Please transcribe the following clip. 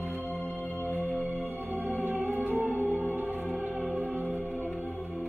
(no speech)